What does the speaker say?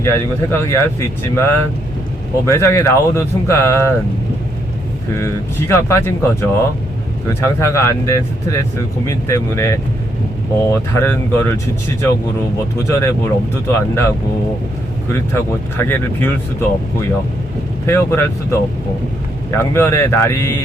게 아니고 생각이 할 수 있지만 뭐 매장에 나오는 순간 그 기가 빠진 거죠. 그 장사가 안 된 스트레스 고민 때문에 뭐 다른 거를 진취적으로 뭐 도전해 볼 엄두도 안 나고, 그렇다고 가게를 비울 수도 없고요. 폐업을 할 수도 없고, 양면에 날이.